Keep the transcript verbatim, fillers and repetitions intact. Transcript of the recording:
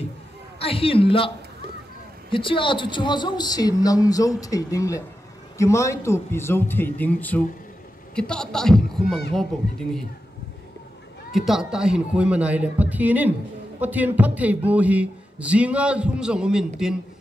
A hin la hi chi a chu chu ha zo sin nang zo thei ding le ki mai tu pi zo thei ding chu kita ta hin khumang ho bo hi ding hi kita ta hin khoi manai le pathinin pathin phat thei bo hi zinga lung zong umin tin.